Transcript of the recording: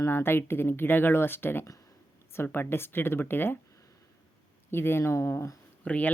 ಅಂತ ಇಟ್ಟಿದ್ದೀನಿ. ಗಿಡಗಳು ಅಷ್ಟೇ, ಸ್ವಲ್ಪ ಡಸ್ಟ್ ಹಿಡಿದು ಬಿಟ್ಟಿದೆ. ಇದೇನು ರಿಯಲ್.